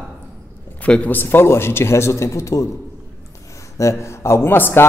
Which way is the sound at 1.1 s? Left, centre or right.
Left.